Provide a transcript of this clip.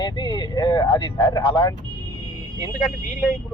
అనేది అది సార్. అలాంటి ఎందుకంటే వీళ్ళే ఇప్పుడు.